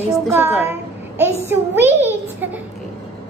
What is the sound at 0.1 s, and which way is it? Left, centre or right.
A child's voice, centre.